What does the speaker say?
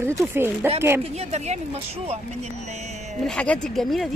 فين؟ ده بكام؟ ممكن يقدر يعمل مشروع من الحاجات دي الجميلة دي.